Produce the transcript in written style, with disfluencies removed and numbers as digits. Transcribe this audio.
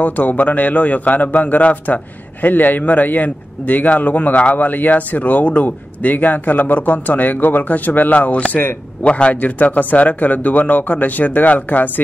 U tababaran ee loo yaqaano Bangaraafta, xilli ay marayeen deegaan lagu magacaabo Alyaasir oo u dhow deegaanka Lambar 50 ee gobolka Shabeellaha Hoose. Waxaa jirta khasaare kala duwan oo ka dhashay dagaalkaasi.